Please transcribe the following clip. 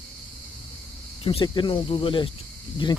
Tümseklerin olduğu böyle girinti.